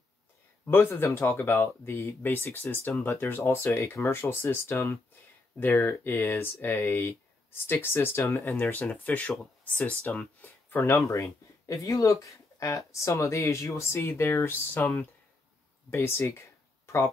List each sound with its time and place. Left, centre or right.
0.7 s speech: left
2.2 s speech: left
7.5 s speech: left
8.9 s speech: left
10.8 s speech: left